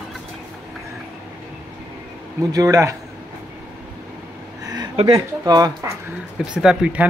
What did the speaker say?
ମୁଁ ଯୋଡ଼ା। ଓକେ, ତ ଇପ୍ସିତା ପିଠା।